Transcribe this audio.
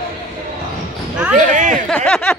Okay.